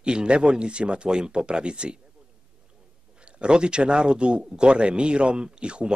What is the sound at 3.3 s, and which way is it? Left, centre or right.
Speech, right.